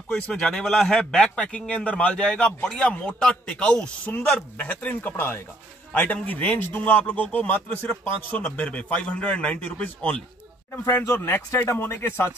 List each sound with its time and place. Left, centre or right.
0.1 s a man's voice: centre
10.7 s a man's voice: left